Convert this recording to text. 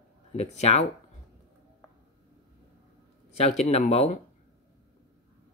Được 6. 6954.